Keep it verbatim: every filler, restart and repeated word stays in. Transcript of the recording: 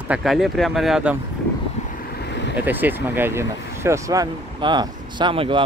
Атакале прямо рядом. Это сеть магазинов. Все, с вами... А, самое главное.